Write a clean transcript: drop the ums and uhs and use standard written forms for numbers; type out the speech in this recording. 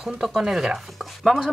junto con el gráfico. Vamos a